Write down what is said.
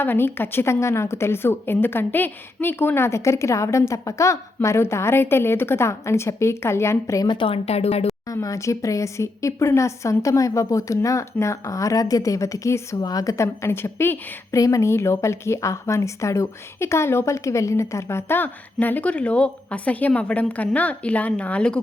అని ఖచ్చితంగా నాకు తెలుసు, ఎందుకంటే నీకు నా దగ్గరికి రావడం తప్పక మరో దారైతే లేదు కదా అని చెప్పి కళ్యాణ్ ప్రేమతో అంటాడు. నా మాజీ ప్రేయసి ఇప్పుడు నా సొంతం అవ్వబోతున్న నా ఆరాధ్య దేవతకి స్వాగతం అని చెప్పి ప్రేమని లోపలికి ఆహ్వానిస్తాడు. ఇక లోపలికి వెళ్ళిన తర్వాత నలుగురిలో అసహ్యం అవ్వడం కన్నా ఇలా నాలుగు